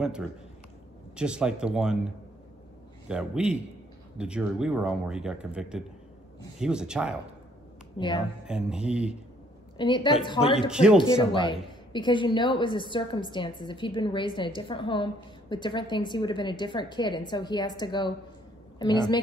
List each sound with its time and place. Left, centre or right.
1.1 s speech: centre
3.1 s speech: centre
8.0 s a woman's voice: centre
8.5 s speech: centre
9.8 s a woman's voice: centre
10.7 s speech: centre
11.1 s a woman's voice: centre